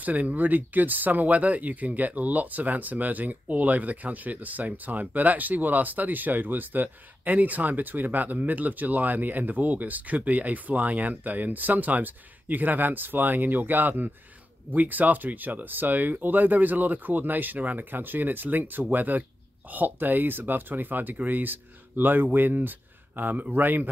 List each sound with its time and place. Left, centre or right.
0.0 s speech: right